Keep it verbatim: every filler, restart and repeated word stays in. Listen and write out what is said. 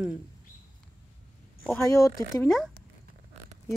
おはようって言ってみな。